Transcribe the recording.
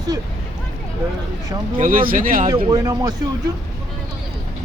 Şampiyonlar Gelirse ne Ligi'nde oynaması için.